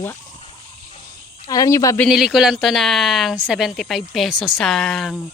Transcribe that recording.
Alam niyo ba, binili ko lang to ng 75 pesos ang